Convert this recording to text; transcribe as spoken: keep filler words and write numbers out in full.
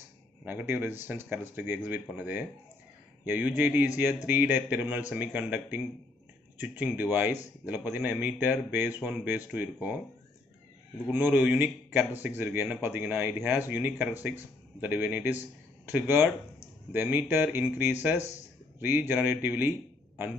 Negative resistance characteristic exhibit பண்ணுது. U J T is a three terminal semiconducting switching device. இதில் பார்த்தீங்கன்னா emitter, base one, base two இருக்கும். இதுக்கு இன்னொரு unique characteristics இருக்குது. என்ன பார்த்தீங்கன்னா, it has unique characteristics that when it is triggered, the emitter increases regeneratively.